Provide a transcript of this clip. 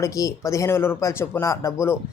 15,000 రూపాయల చొప్పున డబ్బులు.